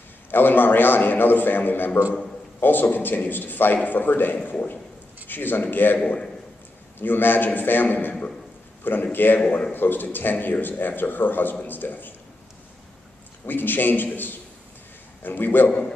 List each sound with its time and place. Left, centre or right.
0.3 s a man's voice: left
7.0 s a man's voice: left
9.5 s a man's voice: left
9.8 s a man's voice: left
13.5 s a man's voice: left